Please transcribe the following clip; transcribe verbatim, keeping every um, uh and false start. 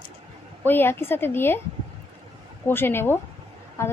ওই একই সাথে দিয়ে কষে নেব। আদা।